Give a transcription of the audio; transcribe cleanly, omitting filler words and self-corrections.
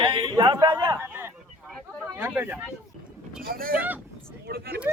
यहाँ पे आजा, यहाँ पे आजा।